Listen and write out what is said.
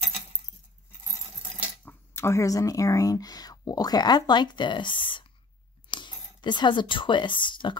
Oh, here's an earring. Okay, I like this. This has a twist, like